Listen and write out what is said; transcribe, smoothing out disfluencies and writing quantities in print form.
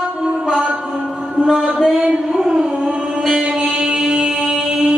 වත් නොදෙන්නෙමි.